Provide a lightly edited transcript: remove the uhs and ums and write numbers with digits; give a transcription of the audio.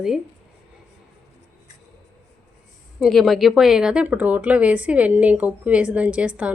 ఇంక మగ్గిపోయాయి కదా, ఇప్పుడు రోట్లో వేసి ఇవన్నీ ఇంకా ఉప్పు వేసి దంచేస్తాను.